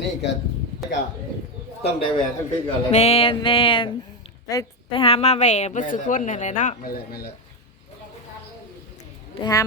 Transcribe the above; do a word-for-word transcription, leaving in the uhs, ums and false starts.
นี่ก็ก็ต้องได้แหวนทั้งพี่ก่อนเลย แม่นแม่นไปไปหามาแหว่เบิดสุคนนั่นแหละเนาะ แม่นแหละแม่นแหละ ไปหา